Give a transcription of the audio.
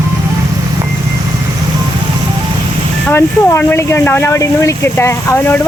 അവൻ ഫോൺ വിളിക്കണ്ട, അവൻ അവിടെ നിന്ന് വിളിക്കട്ടെ. അവനോട്.